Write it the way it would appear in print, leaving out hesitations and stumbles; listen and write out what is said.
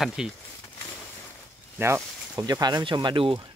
ทันที แล้วผมจะพาท่านผู้ชมมาดู